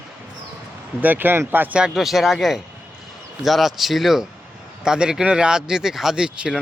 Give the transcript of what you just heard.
দেখেন, 5ই আগস্টের আগে যারা ছিল তাদের কোনো রাজনৈতিক হাদিস ছিল।